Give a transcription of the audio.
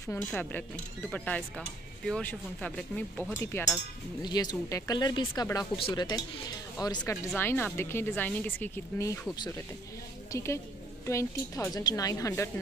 Chiffon fabric में दुपट्टा इसका, pure chiffon fabric में बहुत ही प्यारा ये सूट है। कलर भी इसका बड़ा खूबसूरत है और इसका डिज़ाइन आप देखें, डिज़ाइनिंग इसकी कितनी खूबसूरत है, ठीक है। 20,900।